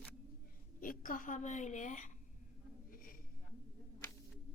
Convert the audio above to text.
İlk kafa böyle.